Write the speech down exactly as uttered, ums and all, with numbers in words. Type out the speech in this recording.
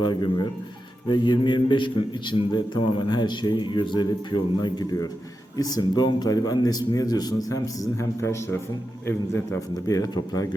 Gömüyor. Ve yirmi yirmi beş gün içinde tamamen her şey düzelip yoluna giriyor. İsim, doğum tarihi ve anne ismini yazıyorsunuz. Hem sizin hem karşı tarafın evinizin etrafında bir yere toprağa gömüyor.